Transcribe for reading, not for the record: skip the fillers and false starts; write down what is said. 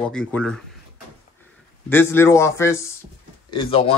Walk-in cooler. This little office is the one.